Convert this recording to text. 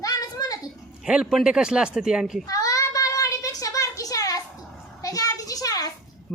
गाणंच म्हणत होती. हेल्पंडे कसलं असतं ते आणखी? अहो, बालवाडीपेक्षा बारकी शाळा असते, त्याच्या आधीची शाळा असते.